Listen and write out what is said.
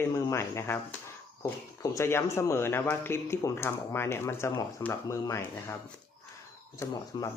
เป็นมือใหม่นะครับ ผมจะย้ำเสมอนะว่าคลิปที่ผมทำออกมาเนี่ยมันจะเหมาะสำหรับมือใหม่นะครับ มันจะเหมาะสำหรับ